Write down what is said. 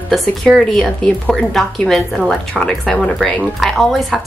The security of the important documents and electronics I want to bring. I always have to